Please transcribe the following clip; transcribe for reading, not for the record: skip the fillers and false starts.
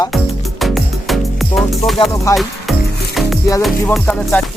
তো গেল ভাই পেঁয়াজের জীবনকালে চারটি।